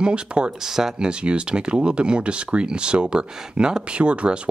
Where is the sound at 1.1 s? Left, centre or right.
Right.